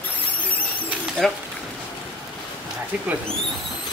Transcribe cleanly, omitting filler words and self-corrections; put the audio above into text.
এরকম। হ্যাঁ, ঠিক করেছেন।